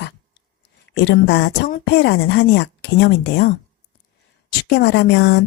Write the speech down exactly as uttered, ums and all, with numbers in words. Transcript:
이른바 청폐라는 한의학 개념인데요. 쉽게 말하면